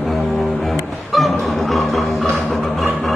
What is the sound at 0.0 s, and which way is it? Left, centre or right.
Music, centre.